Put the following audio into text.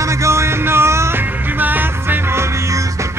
I'm going north to my same old used to.